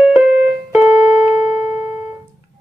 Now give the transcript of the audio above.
(no speech)